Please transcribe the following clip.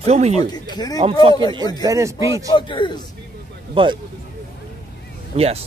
Filming you. Kidding, I'm fucking in Venice Beach. But yes.